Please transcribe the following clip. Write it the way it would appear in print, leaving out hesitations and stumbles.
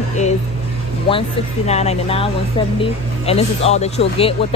Is $169.99, $170, and this is all that you'll get with